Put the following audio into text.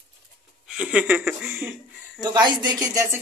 तो गाइस देखिए जैसे।